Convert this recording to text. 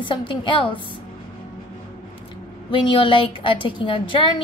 Something else. When you're like taking a journey.